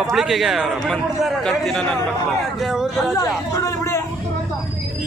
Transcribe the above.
ಪಬ್ಲಿಕ್ಕಿಗೆ ಅಮ್ಮನ್ ಕತ್ತೀನ ನನ್ನ ಮಕ್ಕಳು. ಬಿಡಿ.